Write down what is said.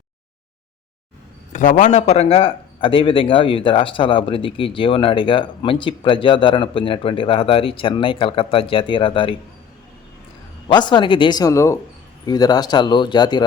రవాణా పరంగా అదేవిధంగా వివిధ రాష్ట్రాల అభివృద్ధికి జీవనాడిగా మంచి ప్రజాదరణ పొందినటువంటి రహదారి చెన్నై కలకత్తా జాతీయ రహదారి. వాస్తవానికి దేశంలో వివిధ రాష్ట్రాల్లో జాతీయ